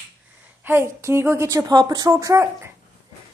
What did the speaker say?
Hey, can you go get your Paw Patrol truck?